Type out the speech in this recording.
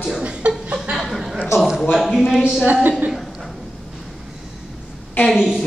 Of what, you may say? Anything.